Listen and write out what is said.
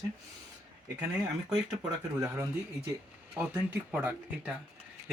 এখানে আমি কয়েকটা প্রোডাক্টের উদাহরণ দিই। এই যে অথেন্টিক প্রোডাক্ট, এটা।